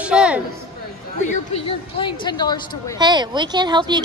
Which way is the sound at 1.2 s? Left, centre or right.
Left.